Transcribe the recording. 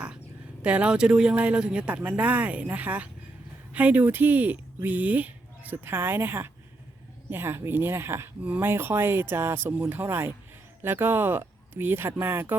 แต่เราจะดูอย่างไรเราถึงจะตัดมันได้นะคะ ให้ดูที่หวีสุดท้ายนะคะ เนี่ยค่ะหวีนี้นะคะไม่ค่อยจะสมบูรณ์เท่าไหร่ แล้วก็หวีถัดมาก็